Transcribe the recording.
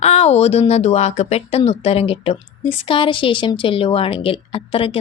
ആ ഓതുന്ന ദുആക്ക് പെട്ടെന്ന് ഉത്തരം കിട്ടും. നിസ്കാരശേഷം ചൊല്ലുവാണെങ്കിൽ അത്രയ്ക്ക്.